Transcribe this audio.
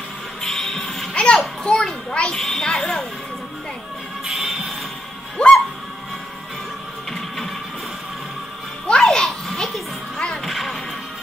I know, corny, right? Not really, because I'm bad. What? Why the heck is this island up?